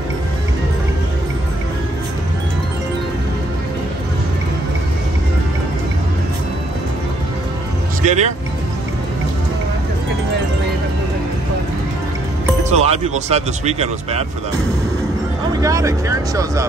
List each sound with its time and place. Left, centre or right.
8.0 s speech: right
12.6 s speech: centre
15.6 s speech: centre